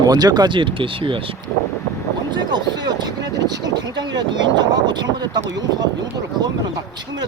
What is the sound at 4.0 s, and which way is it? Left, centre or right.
Speech, right.